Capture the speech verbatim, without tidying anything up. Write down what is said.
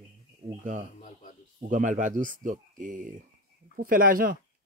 Ougan, Ougan Malpadous, donk, pou fè lajan.